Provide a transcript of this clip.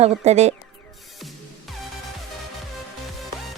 ಆಗುತ್ತದೆ.